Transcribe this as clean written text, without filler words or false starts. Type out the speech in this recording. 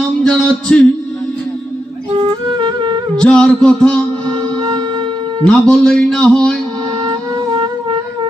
জানাচ্ছি, যার কথা না বললেই না হয়।